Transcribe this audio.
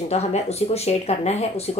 तो हमें उसी को शेड करना है, उसी को।